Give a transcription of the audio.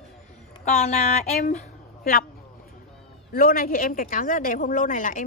Còn em lọc lô này thì em cái cán rất là đẹp. Hôm lô này là em.